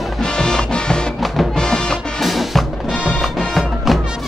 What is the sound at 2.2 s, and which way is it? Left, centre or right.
Music, centre.